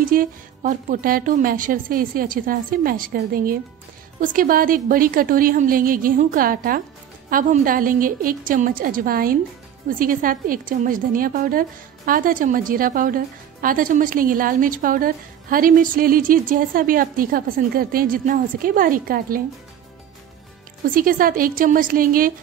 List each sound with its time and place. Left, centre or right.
0.0 s speech: right
20.9 s speech: right